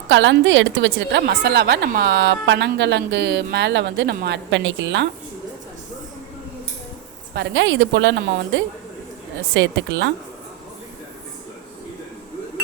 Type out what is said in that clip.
கலந்து எடுத்து வச்சுருக்கிற மசாலாவை நம்ம பனங்கிழங்கு மேலே வந்து நம்ம ஆட் பண்ணிக்கலாம். பாருங்கள், இது போல் நம்ம வந்து சேர்த்துக்கலாம்.